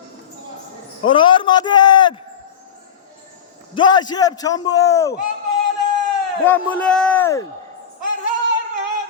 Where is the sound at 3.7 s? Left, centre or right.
Centre.